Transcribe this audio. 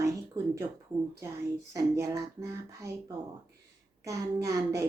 ให้คุณจงภูมิใจ สัญลักษณ์หน้าไพ่บอก การงานใ